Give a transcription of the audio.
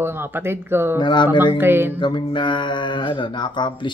Mga kapatid ko, Marami rin pamangkin. Kaming na, ano, na-accomplish.